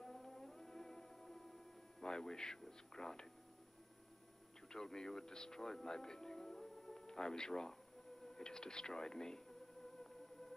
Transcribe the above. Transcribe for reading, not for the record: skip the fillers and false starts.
My wish was granted. You told me you had destroyed my painting. I was wrong. It has destroyed me.